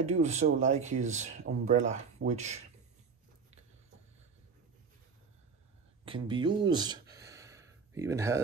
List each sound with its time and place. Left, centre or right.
0.0 s speech: centre
6.0 s speech: centre